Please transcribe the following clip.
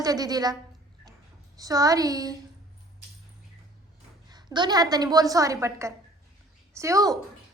त्या दीदीला सॉरी. दोन्ही हाताने बोल सॉरी पटकन. शिव.